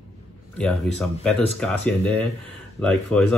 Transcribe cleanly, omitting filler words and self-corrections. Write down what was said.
Yeah, with some battle scars here and there. Like for example,